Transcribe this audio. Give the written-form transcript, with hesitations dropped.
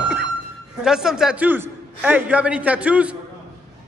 That's some tattoos. Hey, you have any tattoos?